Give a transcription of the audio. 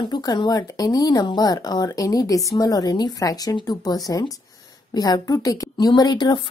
To convert any number or any decimal or any fraction to percents, we have to take numerator of